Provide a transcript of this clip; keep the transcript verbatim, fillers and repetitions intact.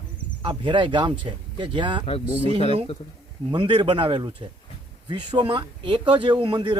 આ ભેરાઈ ગામ છે કે જ્યાં સિંહનું મંદિર બનાવેલું છે. વિશ્વમાં એક જ એવું મંદિર.